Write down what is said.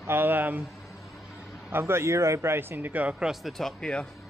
I've got Euro bracing to go across the top here.